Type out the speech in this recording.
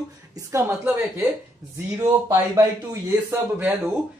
इसका मतलब है कि 0, pi by 2 ये सब वैल्यू।